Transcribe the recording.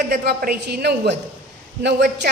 पद्धत वापरायची 90 90च्या.